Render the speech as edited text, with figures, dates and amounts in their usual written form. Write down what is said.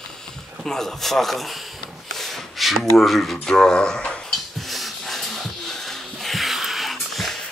Motherfucker. She ready to die.